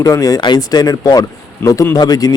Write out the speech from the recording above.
আইনস্টাইনের পর নতুনভাবে যিনি